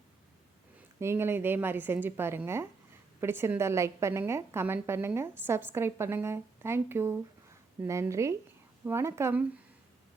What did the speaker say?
நீங்களும் இதே மாதிரி செஞ்சு பாருங்கள். பிடிச்சிருந்தால் லைக் பண்ணுங்கள், கமெண்ட் பண்ணுங்கள், சப்ஸ்கிரைப் பண்ணுங்கள். Thank you. நன்றி, வணக்கம்.